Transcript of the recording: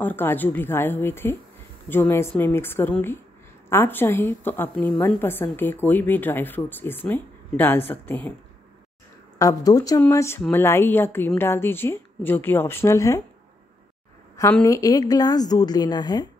और काजू भिगाए हुए थे जो मैं इसमें मिक्स करूँगी। आप चाहें तो अपनी मनपसंद के कोई भी ड्राई फ्रूट्स इसमें डाल सकते हैं। अब 2 चम्मच मलाई या क्रीम डाल दीजिए, जो कि ऑप्शनल है। हमने 1 गिलास दूध लेना है।